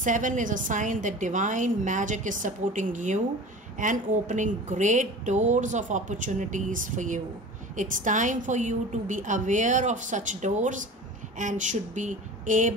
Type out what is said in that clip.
7 is a sign that divine magic is supporting you and opening great doors of opportunities for you. It's time for you to be aware of such doors and should be able.